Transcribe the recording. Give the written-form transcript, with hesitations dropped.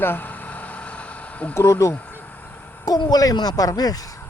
Ug krudo kung walay mga farmers.